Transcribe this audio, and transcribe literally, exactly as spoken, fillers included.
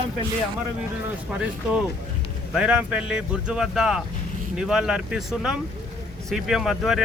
బైరాంపల్లి అమరవీరులను స్మరిస్తూ బైరాంపల్లి బుర్జు వద్ద నివాళులు అర్పిస్తున్నాం. సిపిఎం ఆధ్వర్యం.